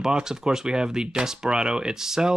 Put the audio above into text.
Box, of course, we have the Desperado itself.